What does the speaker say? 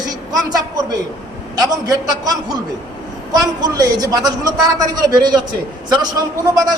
কম চাপ পড়বে এবং গেটটা কম খুলবে। কম খুললে এই যে বাতাসগুলো তাড়াতাড়ি করে বেরিয়ে যাচ্ছে, যেন সম্পূর্ণ বাতাস।